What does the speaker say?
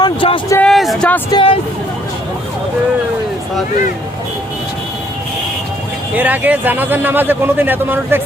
Justice, justice. এর আগে জানাজার নামাজে কোনোদিন এত মানুষ দেখছেন?